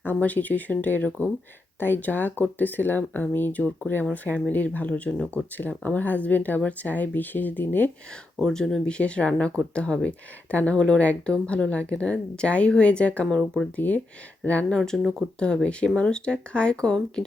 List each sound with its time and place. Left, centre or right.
0.0 s speech: left
8.4 s speech: centre
14.8 s speech: centre